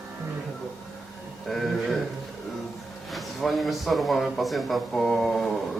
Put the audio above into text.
Dzwonimy z SOR-u, mamy pacjenta po